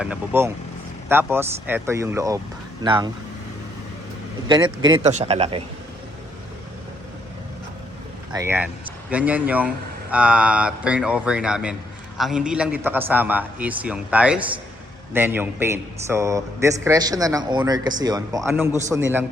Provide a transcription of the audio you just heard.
Na bubong. Tapos, eto yung loob ng ganito siya kalaki. Ayan. Ganyan yung turnover namin. Ang hindi lang dito kasama is yung tiles, then yung paint. So, discretion na ng owner kasi yon kung anong gusto nilang.